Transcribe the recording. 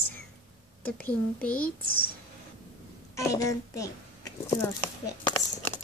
The pink beads. I don't think it will fit.